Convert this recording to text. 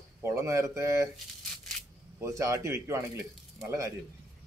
ഉള്ള നേരത്തെ പൊതിച്ചാട്ടി വെക്കുവാണെങ്കിൽ നല്ല കാര്യമല്ലേ.